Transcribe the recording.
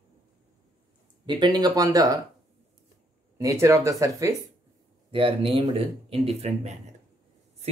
Depending upon the nature of the surface, they are named in different manner.